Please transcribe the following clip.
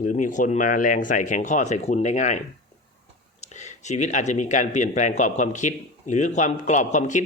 หรือมีคนมาแรงใส่แข็งข้อใส่คุณได้ง่าย ชีวิตอาจจะมีการเปลี่ยนแปลงกรอบความคิด หรือความกรอบความคิด